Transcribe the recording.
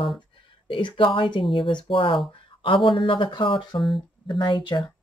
Month that is guiding you as well. I want another card from the major.